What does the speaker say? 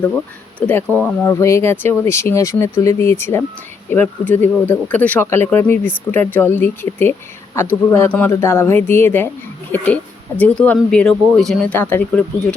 দেবো। তো দেখো আমার হয়ে গেছে, ওদের সিংহাসনে তুলে দিয়েছিলাম। এবার পুজো দেবো ওকে। তো সকালে করে আমি বিস্কুট আর জল দিই খেতে, আর দুপুরবেলা তোমাদের দাদাভাই দিয়ে দেয় খেতে। আর যেহেতু আমি বেরোবো ওই জন্য তাড়াতাড়ি করে পুজোটা।